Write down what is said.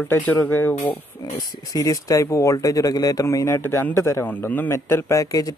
Series type voltage regulator മെയിനായിട്ട് രണ്ട് തരമുണ്ട്. ഒന്ന് മെറ്റൽ പാക്കേജ്.